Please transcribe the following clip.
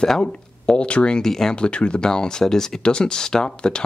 Without altering the amplitude of the balance, that is, it doesn't stop the